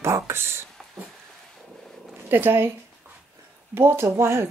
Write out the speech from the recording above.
Box that I bought a while.